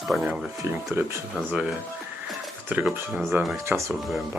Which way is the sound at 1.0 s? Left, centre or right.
Right.